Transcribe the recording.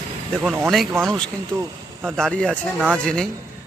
দেখুন অনেক মানুষ কিন্তু দাঁড়িয়ে আছে না জেনেই।